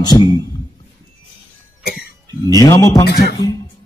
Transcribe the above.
An·ching niamo pangchake.